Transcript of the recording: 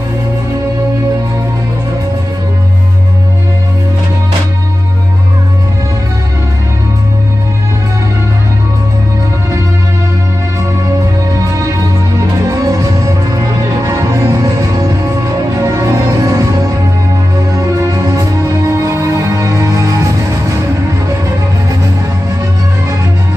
(no speech)